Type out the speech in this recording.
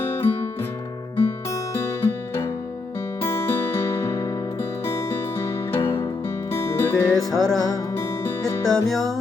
그대 사랑했다면.